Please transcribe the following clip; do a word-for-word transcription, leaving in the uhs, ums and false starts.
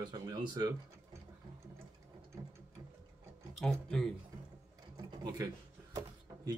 잠깐만 연습. 어, 여기. 오케이.